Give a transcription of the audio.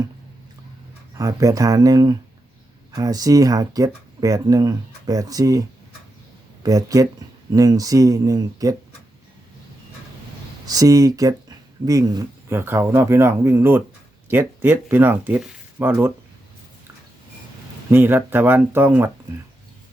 58 51 54 57 81 84 87 14 17 47 วิ่งกับเขาเนาะพี่น้องวิ่งรูด7ติดพี่น้องติดบ่หลุด นี่รัฐบาลต้องวัด